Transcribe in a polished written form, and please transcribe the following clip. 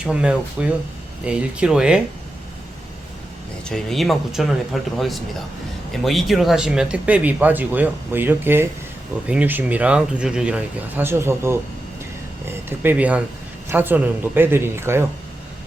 판매하고요. 네, 1kg에 네, 저희는 29,000원에 팔도록 하겠습니다. 네, 뭐 2kg 사시면 택배비 빠지고요. 뭐 이렇게 160미랑 두 줄죽이랑 이렇게 사셔서도 네, 택배비 한 4,000원 정도 빼드리니까요.